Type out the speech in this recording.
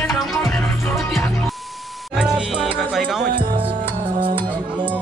Mas e vai carregar onde?